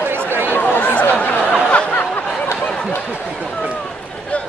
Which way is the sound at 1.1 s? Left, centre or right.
Left.